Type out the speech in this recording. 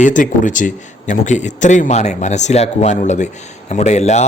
വിഷയത്തെക്കുറിച്ച് നമുക്ക് ഇത്രയുമാണ് മനസ്സിലാക്കുവാനുള്ളത്. നമ്മുടെ എല്ലാ